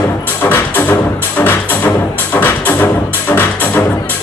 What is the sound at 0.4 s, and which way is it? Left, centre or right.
Music, left.